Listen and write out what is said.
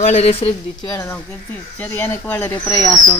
വളരെ ശ്രദ്ധിച്ച് വേണം, നമുക്ക് തിരിച്ചറിയാനൊക്കെ വളരെ പ്രയാസമാണ്.